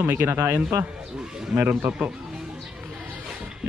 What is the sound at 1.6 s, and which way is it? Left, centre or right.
Speech, right.